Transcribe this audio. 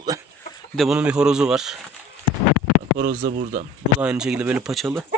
Bir de bunun bir horozu var. Bak, horoz da burada. Bu da aynı şekilde böyle paçalı.